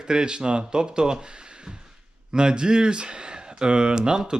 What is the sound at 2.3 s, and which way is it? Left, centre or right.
Speech, right.